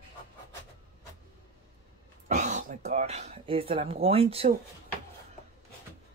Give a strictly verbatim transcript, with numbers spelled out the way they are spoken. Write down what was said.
Oh my God, is that I'm going to